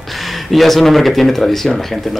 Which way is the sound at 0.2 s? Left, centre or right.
Centre.